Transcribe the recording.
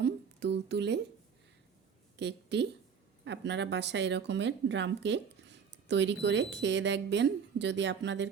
তুলতুলে কেকটি আপনারা বাসায় এরকমের ড্রাম কেক তৈরি করে খেয়ে দেখবেন। যদি আপনাদের।